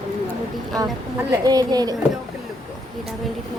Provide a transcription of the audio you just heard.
മുടി എല്ലാവർക്കും മുടി ഇടാൻ വേണ്ടിയിട്ട്.